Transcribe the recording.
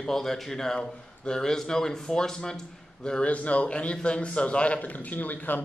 That you know, there is no enforcement, there is no anything, so I have to continually come.